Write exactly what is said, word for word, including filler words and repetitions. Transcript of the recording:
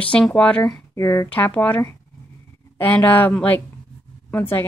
Sink water, your tap water. And, um, like, one second.